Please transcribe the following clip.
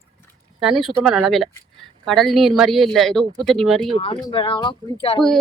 தண்ணி சுத்தமாக நல்லாவே இல்லை. கடல் நீர் மாதிரியே இல்லை, ஏதோ உப்பு தண்ணி மாதிரி. உப்பு.